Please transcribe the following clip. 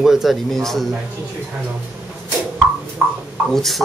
为在里面是无吃。